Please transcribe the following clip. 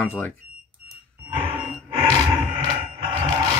Like.